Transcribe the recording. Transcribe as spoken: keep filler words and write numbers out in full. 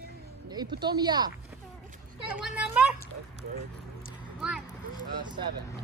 И потом я. Okay, what number? One. Uh, seven.